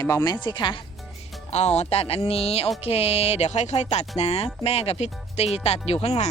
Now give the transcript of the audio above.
บอกแม่สิคะ อ๋อ ตัดอันนี้โอเค เดี๋ยวค่อยๆตัดนะ แม่กับพี่ตีตัดอยู่ข้างหลัง